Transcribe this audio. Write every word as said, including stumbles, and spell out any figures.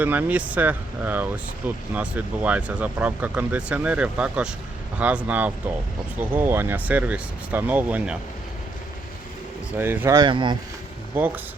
На місце. Е, Ось тут у нас відбувається заправка кондиціонерів, також газ на авто, обслуговування, сервіс, встановлення. Заїжджаємо в бокс.